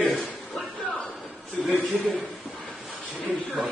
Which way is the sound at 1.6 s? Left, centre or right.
Centre.